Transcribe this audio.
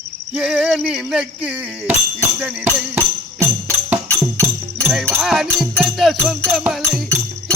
ஏன் எனக்கு இந்த நிலை? இறைவா நீ தந்த சொந்த மலை.